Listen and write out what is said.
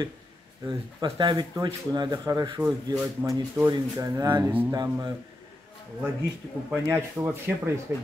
Поставить точку, надо хорошо сделать мониторинг, анализ, там, логистику, понять, что вообще происходило.